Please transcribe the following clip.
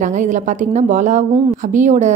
இதில் பார்த்தீங்கன்னா பாலாவும் அபியோட